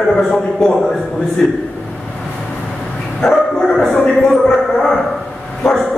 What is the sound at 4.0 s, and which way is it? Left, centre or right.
Speech, centre.